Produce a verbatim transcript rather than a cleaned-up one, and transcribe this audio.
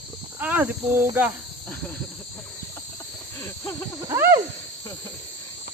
Ah, di puga. Ay!